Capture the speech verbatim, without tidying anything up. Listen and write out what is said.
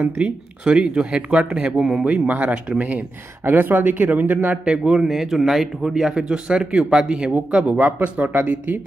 मंत्री सॉरी जो हेडक्वार्टर है वो मुंबई महाराष्ट्र में है। अगला सवाल देखिए, रविंद्रनाथ टैगोर ने जो नाइटहुड या फिर जो सर की उपाधि है वो कब वापस लौटा दी थी?